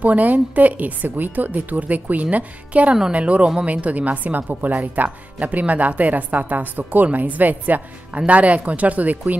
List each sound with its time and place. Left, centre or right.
0.0 s a woman's voice: right